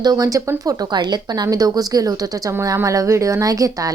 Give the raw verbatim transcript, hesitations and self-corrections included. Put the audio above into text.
दोघांचे पण फोटो काढलेत, पण आम्ही दोघंच गेलो होतो, त्याच्यामुळे आम्हाला व्हिडिओ नाही घेता आला.